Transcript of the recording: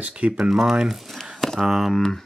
Keep in mind,